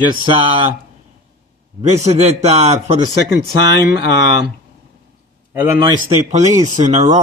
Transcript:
Just visited for the second time Illinois State Police in Aurora.